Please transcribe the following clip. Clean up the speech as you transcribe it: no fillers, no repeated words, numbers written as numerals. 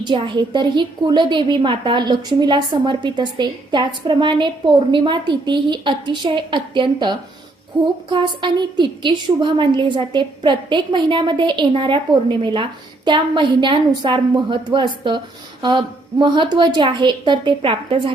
जी आहे तर ही कुलदेवी माता लक्ष्मीला समर्पित असते. त्याचप्रमाणे पौर्णिमा तिथी ही अतिशय अत्यंत खूप खास आणि तितकीच शुभ मानली जाते. प्रत्येक महिन्यामध्ये येणाऱ्या पौर्णिमेला त्या महिन्यानुसार महत्त्व असतं. महत्त्व जे आहे तर ते प्राप्त झाले.